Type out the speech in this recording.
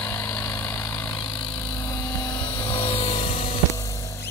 (no speech)